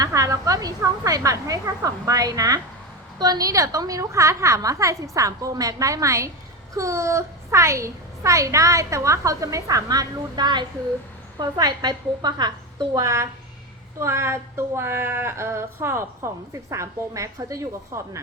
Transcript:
นะคะ แล้วก็มีช่องใส่บัตรให้แค่2ใบนะ ตัวนี้เดี๋ยวต้องมีลูกค้าถามว่าใส่ 13 Pro Max ได้ไหม คือใส่ได้แต่ว่าเขาจะไม่สามารถรูดได้คือพอใส่ไปปุ๊บอะค่ะ ตัวขอบของ 13 Pro Max เขาจะอยู่กับขอบหนัง